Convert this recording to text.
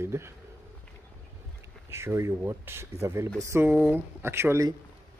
Show you what is available. So actually,